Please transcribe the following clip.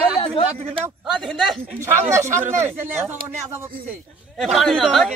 সামনে সামনে।